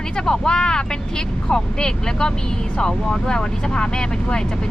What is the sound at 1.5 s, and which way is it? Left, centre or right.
Speech, centre.